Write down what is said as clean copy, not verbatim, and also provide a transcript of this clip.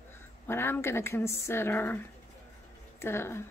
What I'm going to consider the